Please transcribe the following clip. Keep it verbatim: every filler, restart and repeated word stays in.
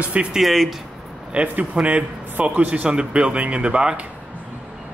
fifty-eight f two point eight focuses on the building in the back.